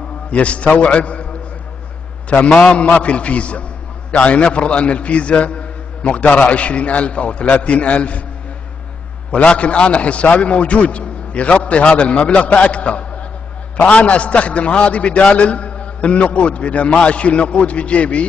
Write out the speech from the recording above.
يستوعب تمام ما في الفيزا. يعني نفرض أن الفيزا مقدارها 20,000 أو 30,000، ولكن أنا حسابي موجود يغطي هذا المبلغ فأكثر، فأنا أستخدم هذه بدال النقود، بدل ما أشيل نقود في جيبي.